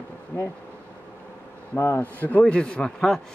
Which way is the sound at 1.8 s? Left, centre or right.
Left.